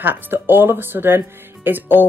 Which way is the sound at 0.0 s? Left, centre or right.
Right.